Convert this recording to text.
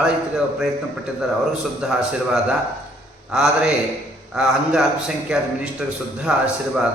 ಪ್ರಯತ್ನ ಪಟ್ಟಿದ್ದಾರೆ, ಅವ್ರಿಗೂ ಶುದ್ಧ ಆಶೀರ್ವಾದ. ಆದರೆ ಹಂಗೆ ಅಲ್ಪಸಂಖ್ಯಾತ ಮಿನಿಸ್ಟರ್ಗೆ ಶುದ್ಧ ಆಶೀರ್ವಾದ.